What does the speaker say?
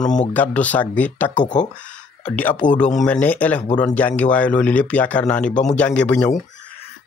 Mu gàddu sac bi takk ko di ab odo, mu mel ne élève bu doon jàngi, waaye loolu lépp yaakaar naa ni ba mu jàngee ba ñëw.